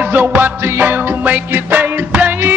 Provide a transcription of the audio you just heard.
What do you make it, they say.